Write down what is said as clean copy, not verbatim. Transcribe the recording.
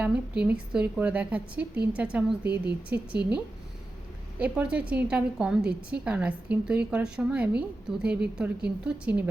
আমি প্রিমিক্স তৈরি করে দেখাচ্ছি। 3 চা চামচ দিয়ে দিচ্ছি চিনি। এ পর্যায়ে চিনিটা আমি কম দিচ্ছি, কারণ আইসক্রিম তৈরি করার সময় আমি দুধের ভিতরে কিন্তু চিনি।